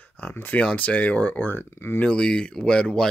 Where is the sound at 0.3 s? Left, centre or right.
Left.